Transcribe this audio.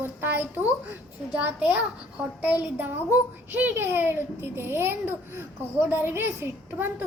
ಗೊತ್ತಾಯಿತು, ಸುಜಾತೆಯ ಹೊಟ್ಟೆಯಲ್ಲಿದ್ದ ಮಗು ಹೀಗೆ ಹೇಳುತ್ತಿದೆ ಎಂದು. ಕಹೋಡರಿಗೆ ಸಿಟ್ಟು ಬಂತು.